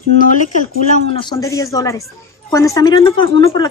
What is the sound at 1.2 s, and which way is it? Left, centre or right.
A woman's voice, centre.